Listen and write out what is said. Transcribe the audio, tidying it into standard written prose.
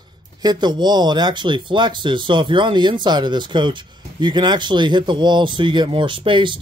Hit the wall, it actually flexes. So if you're on the inside of this coach, you can actually hit the wall so you get more space.